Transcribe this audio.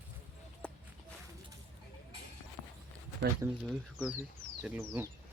Guys, તમે જોઈ શકો છો કેટલું બધું.